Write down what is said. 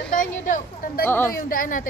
Tandaan nyo daw yung daan natin.